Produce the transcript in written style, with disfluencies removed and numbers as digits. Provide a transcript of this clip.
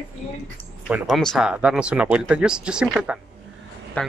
Bueno, vamos a darnos una vuelta. Yo siempre tan